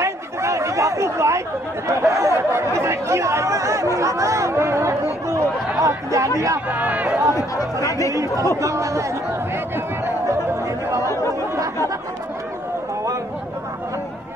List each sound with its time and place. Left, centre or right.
0.0 s chatter: right
1.9 s speech: right
6.7 s speech: right
7.3 s speech: left
8.1 s speech: right
11.5 s chatter: right